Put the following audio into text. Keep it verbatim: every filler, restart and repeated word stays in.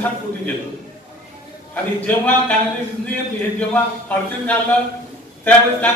कोटी गेलं. आणि जेव्हा काँग्रेसने हे जेव्हा अडचण आलं, त्यावेळेस काय?